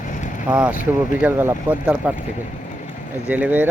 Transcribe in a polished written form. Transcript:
হ্যাঁ, শুভ বিকালবেলা পদ্মার পাড় থেকে এই জেলে।